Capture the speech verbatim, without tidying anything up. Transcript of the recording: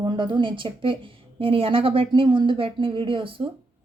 ఉండదు. నేను చెప్పే నేను వెనక పెట్టిన ముందు పెట్టిన వీడియోస్.